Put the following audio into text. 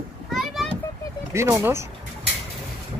Hayır, ben sepete. Bin Onur.